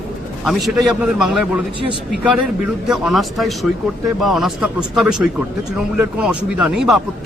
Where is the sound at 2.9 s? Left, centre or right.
Centre.